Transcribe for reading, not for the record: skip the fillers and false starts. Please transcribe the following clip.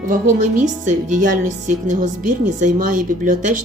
Вагоме місце в діяльності книгозбірні займає бібліотечна.